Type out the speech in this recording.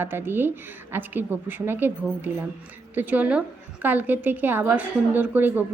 পাতা দিয়েই আজকে গোপুসোনাকে ভোগ দিলাম। তো চলো কালকে থেকে আবার সুন্দর করে গোপু।